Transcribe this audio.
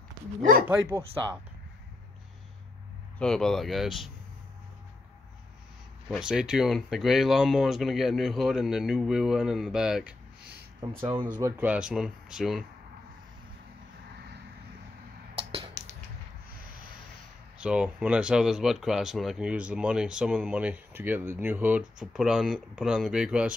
You want Piper? Stop. Sorry about that, guys. But stay tuned. The gray lawnmower is gonna get a new hood and the new rear end in the back. I'm selling this red Craftsman soon. So when I sell this red Craftsman, I can use the money, some of the money, to get the new hood for put on the gray Craftsman.